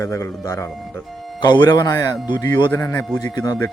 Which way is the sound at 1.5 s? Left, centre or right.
Left.